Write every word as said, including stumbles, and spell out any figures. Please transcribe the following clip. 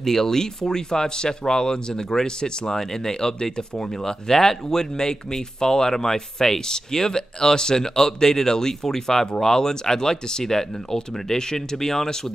The Elite forty-five Seth Rollins in the Greatest Hits line and they update the formula. That would make me fall out of my face. Give us an updated Elite forty-five Rollins. I'd like to see that in an Ultimate Edition, to be honest, with